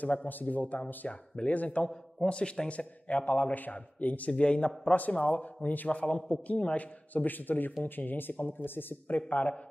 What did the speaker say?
Vai conseguir voltar a anunciar, beleza? Então, consistência é a palavra-chave. E a gente se vê aí na próxima aula, onde a gente vai falar um pouquinho mais sobre estrutura de contingência e como que você se prepara.